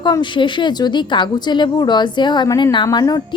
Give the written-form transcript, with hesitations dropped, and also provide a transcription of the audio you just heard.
শেষে যদি কাগুচে লেবুর রস দেওয়া হয়, মানে নামানোর ঠিক।